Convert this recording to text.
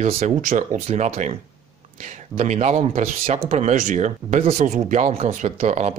И да се уча от злината им. Да минавам през всяко премеждие, без да се озлобявам към света, а